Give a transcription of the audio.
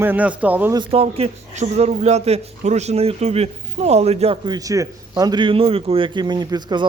Ми не ставили ставки, щоб заробляти гроші на Ютубі. Ну, але дякуючи Андрію Новікову, який мені підказав.